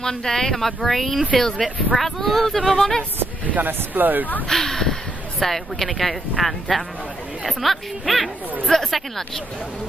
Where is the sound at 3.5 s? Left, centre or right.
Right.